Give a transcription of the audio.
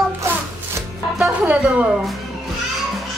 ফেলে দেবো।